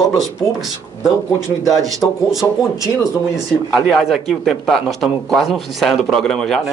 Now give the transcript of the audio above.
Obras públicas dão continuidade, são contínuas no município. Aliás, aqui o tempo tá, nós estamos quase encerrando o programa já, né?